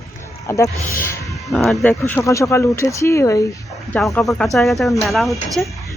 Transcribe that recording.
আর দেখো সকাল সকাল উঠেছি, ওই জামা কাপড় কাঁচা হয়ে গেছে, এখন মেলা হচ্ছে।